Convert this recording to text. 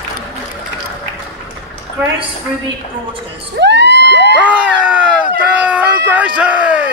Grace Ruby Broadhurst. Oh, go Gracie!